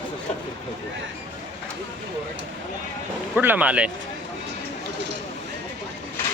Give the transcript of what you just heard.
कुठला माल आहे?